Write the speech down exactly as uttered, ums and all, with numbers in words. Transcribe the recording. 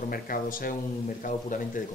Mercado, ese é un mercado puramente de.